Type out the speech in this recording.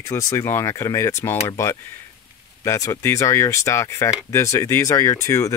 Ridiculously long. I could have made it smaller, but that's what these are your stock. These are your two.